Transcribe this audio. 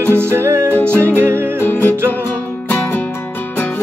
Just dancing in the dark.